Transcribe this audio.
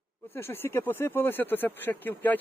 Оце що стільки посипалося, то це ще кіл 5.